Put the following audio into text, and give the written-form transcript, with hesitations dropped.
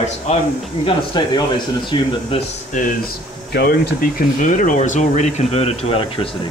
I'm going to state the obvious and assume that this is going to be converted or is already converted to electricity.